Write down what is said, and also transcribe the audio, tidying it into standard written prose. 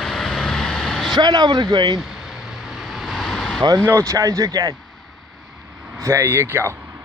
Straight over the green. And no change again. There you go.